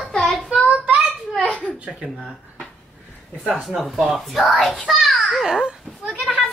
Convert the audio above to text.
Third floor bedroom. Checking that. If that's another bathroom. Toy car. Yeah. We're gonna have.